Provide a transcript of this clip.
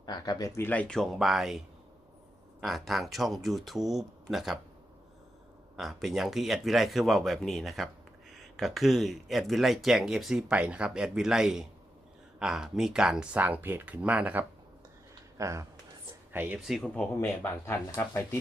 กับแอดวิไลช่วงบ่าย ทางช่อง YouTube นะครับ เป็นหยังที่แอดวิไลคือเว่าแบบนี้นะครับ ก็คือแอดวิไลแจ้ง FC ไปนะครับแอดวิไล มีการสร้างเพจขึ้นมานะครับ ให้ FC คุณพ่อคุณแม่บางท่านนะครับ ไปติด